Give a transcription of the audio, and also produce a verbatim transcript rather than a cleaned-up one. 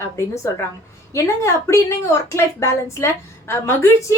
அப்படின்னு சொல்றாங்க. என்னங்க அப்படி என்னங்க ஒர்க் லைஃப் பேலன்ஸ்ல மகிழ்ச்சி?